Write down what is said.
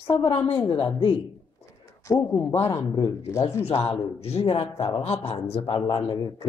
Sta veramente da Dio. 'O cumpare Ambrogio da suso 'a loggia si grattava la panza parlanno che.